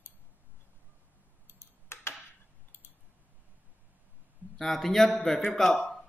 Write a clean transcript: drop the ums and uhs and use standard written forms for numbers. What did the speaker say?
Thứ nhất về phép cộng.